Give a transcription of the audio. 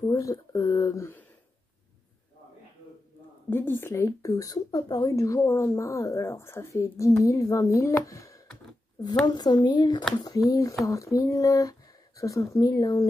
Des dislikes sont apparus du jour au lendemain. Alors ça fait 10 000, 20 000, 25 000, 30 000, 40 000, 60 000. Là on